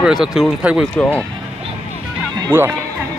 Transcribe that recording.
에서 드론 팔고 있고요. 뭐야?